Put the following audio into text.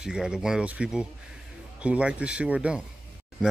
You guys are one of those people who like this shoe or don't. Now,